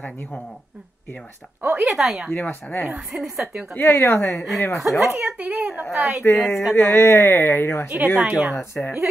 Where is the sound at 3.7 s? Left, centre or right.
Left.